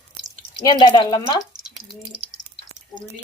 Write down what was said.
ഇനി എന്താ ഡൊള്ളമ്മ? ഉള്ളി.